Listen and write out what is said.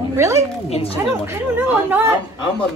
Really? I don't know. I'm not. I'm a